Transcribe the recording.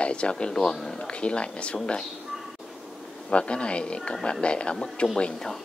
Để cho cái luồng khí lạnh nó xuống đây. Và cái này thì các bạn để ở mức trung bình thôi.